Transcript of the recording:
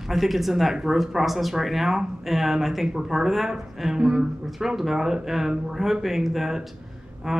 I think it's in that growth process right now, and I think we're part of that, and we're thrilled about it, and we're hoping that.